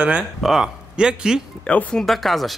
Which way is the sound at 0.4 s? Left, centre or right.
Centre.